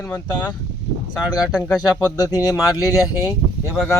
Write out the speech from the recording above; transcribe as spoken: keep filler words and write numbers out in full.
म्हणता साडगाठण कशा पद्धतीने मारलेली आहे हे बघा.